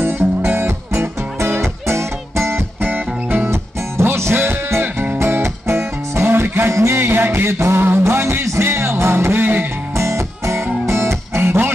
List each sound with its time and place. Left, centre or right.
0.0 s music: right
2.8 s music: right
3.4 s music: right
6.7 s music: right
9.9 s music: right